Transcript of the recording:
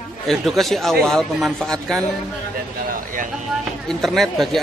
Edukasi awal pemanfaatkan internet bagi.